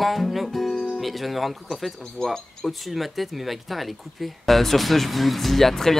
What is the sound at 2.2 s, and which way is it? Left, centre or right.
Speech, centre.